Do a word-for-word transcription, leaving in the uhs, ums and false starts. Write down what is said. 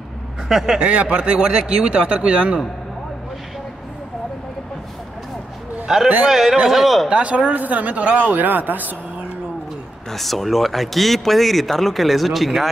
Ey, aparte de guardia aquí, güey, te va a estar cuidando. Arre, pues, ahí nos pasamos. Está solo en el estacionamiento, graba, güey, graba. Está solo, güey. Está solo. Aquí puede gritar lo que le dé su chingada.